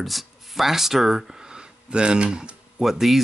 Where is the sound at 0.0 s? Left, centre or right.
Centre; by 2.5 s right.